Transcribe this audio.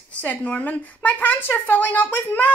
Said Norman. "My pants are filling up with mud."